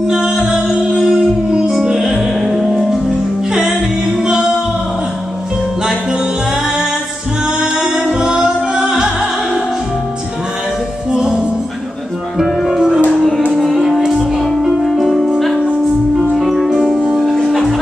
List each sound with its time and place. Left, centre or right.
0.1 s music: centre
0.9 s singing: centre
1.7 s music: centre
7.6 s music: centre
11.1 s music: centre